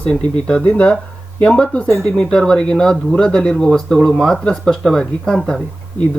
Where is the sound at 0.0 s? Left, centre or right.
Centre.